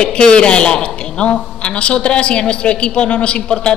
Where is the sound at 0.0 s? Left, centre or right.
Left.